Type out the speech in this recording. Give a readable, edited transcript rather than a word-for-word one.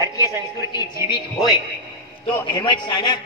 ભારતીય સંસ્કૃતિ જીવિત હોય તો અહેમદ શાહના.